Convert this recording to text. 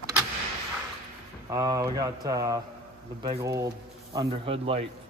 We got the big old underhood light.